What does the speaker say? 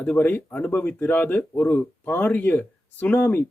அதுவரை அனுபவித்திராத ஒரு பாரிய சுனாமி.